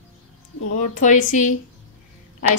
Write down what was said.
और थोड़ी सी।